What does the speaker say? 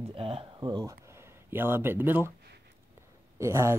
A little yellow bit in the middle. It has